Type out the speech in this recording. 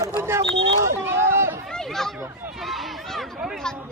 붙냐고!